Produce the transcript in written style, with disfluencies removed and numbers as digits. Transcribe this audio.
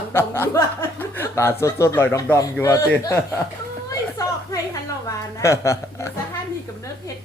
ดองๆอยู่ ปลาสดๆ ลอยดองๆ อยู่ว่าติ โอ้ย ซอกให้ฮันละวานะ อยู่สถานีกำเนิดเพชร